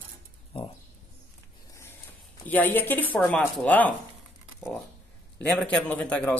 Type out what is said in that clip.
Ó. E aí aquele formato lá, ó, lembra que era 90 graus?